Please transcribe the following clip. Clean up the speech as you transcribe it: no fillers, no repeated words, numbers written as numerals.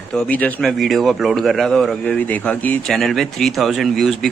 तो अभी जस्ट मैं वीडियो को अपलोड कर रहा था और अभी अभी देखा कि चैनल पे 3000 व्यूज़ भी।